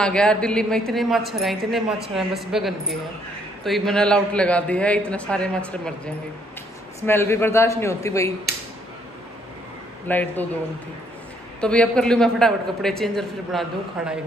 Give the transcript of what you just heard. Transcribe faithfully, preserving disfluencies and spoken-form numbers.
आ गया। दिल्ली में इतने मच्छर हैं, इतने मच्छर हैं, बस बगन के हैं। तो ये मैंने ऑल आउट लगा दी है, इतने सारे मच्छर मर जाएंगे। स्मेल भी बर्दाश्त नहीं होती भाई। लाइट तो दो थी। तो भाई अब कर लूँ मैं फटाफट कपड़े चेंज और फिर बना दूँ खाना एक।